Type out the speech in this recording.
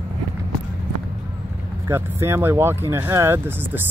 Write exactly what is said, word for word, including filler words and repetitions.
We've got the family walking ahead. This is the